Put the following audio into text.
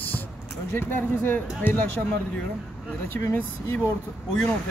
Öncelikle herkese hayırlı akşamlar diliyorum. Rakibimiz iyi bir oyun ortaya